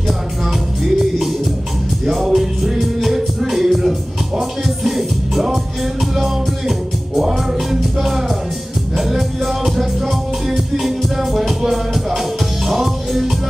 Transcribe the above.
Cannot feel. Yo, it's real, it's real. What me see, love is lovely, war is bad. Tell them yo, check out the things that we go on. Love is